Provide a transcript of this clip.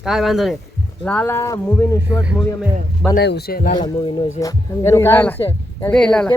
કાંઈ વાંધો નહીં. લાલા મૂવીનું શોર્ટ મૂવી અમે બનાવ્યું છે, લાલા મૂવીનું છે. એનું કારણ છે બે લાલા.